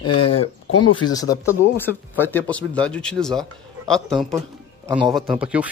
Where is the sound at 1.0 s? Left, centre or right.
Centre.